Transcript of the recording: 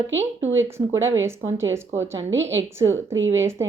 2 ఎగ్స్ని కూడా వేసుకొని చేసుకోవచ్చండి. ఎగ్స్ 3 వేస్తే.